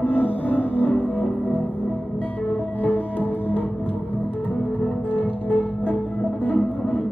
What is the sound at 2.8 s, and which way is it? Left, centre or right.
Music, left.